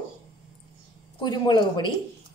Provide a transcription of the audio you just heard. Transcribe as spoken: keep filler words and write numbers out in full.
കുരുമുളക് പൊടി.